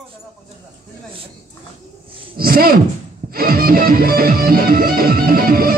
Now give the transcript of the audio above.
Serve.